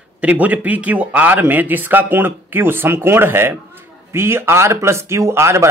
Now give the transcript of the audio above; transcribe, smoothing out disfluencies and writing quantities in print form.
त्रिभुज PQR में जिसका कोण Q समकोण है, PR plus QR।